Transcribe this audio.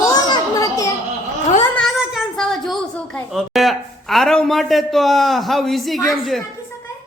હવે મારો ચાન્સ, હવે જોઉં શું ખાય. આરવ માટે તો આ હાવ ઈઝી ગેમ છે. નાખી શકાય?